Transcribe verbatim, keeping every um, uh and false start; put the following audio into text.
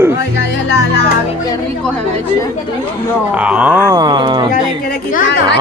Oiga, la, la Abby, qué rico se ve, chef. No. Ah. Ya le quiere quitar.